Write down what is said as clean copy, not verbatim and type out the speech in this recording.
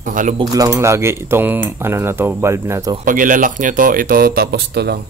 Nakalubog lang lagi itong ano na to, valve na to. Pag ilalak nyo to, ito, tapos to lang.